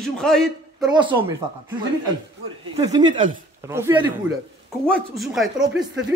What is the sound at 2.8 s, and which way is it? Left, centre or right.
Speech, centre.